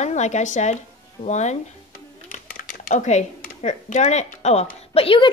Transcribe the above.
Like I said, one. Okay, darn it. Oh well. But you get